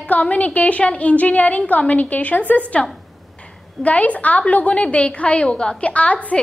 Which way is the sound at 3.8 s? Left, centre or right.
Left.